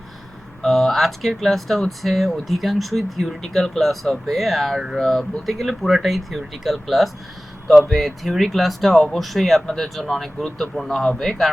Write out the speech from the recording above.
আজকের ক্লাসটা হচ্ছে অধিকাংশই থিওরিটিক্যাল ক্লাস হবে, আর বলতে গেলে পুরাটাই থিওরিটিক্যাল ক্লাস। তবে থিওরি ক্লাসটা অবশ্যই আপনাদের জন্য অনেক গুরুত্বপূর্ণ হবে, কারণ